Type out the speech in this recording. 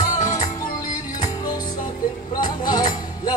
Con lirio y rosa temprana.